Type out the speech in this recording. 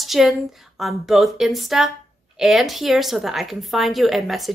On both Insta and here so that I can find you and message.